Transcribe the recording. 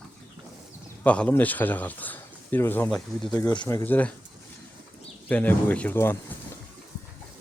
Bakalım ne çıkacak artık. Bir sonraki videoda görüşmek üzere. Ben Ebubekir Doğan.